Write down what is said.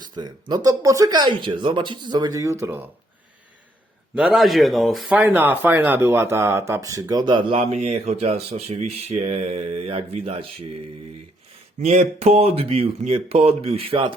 Z tym. No to poczekajcie, zobaczycie, co będzie jutro. Na razie, no, fajna, fajna była ta przygoda dla mnie, chociaż oczywiście, jak widać, nie podbił świat.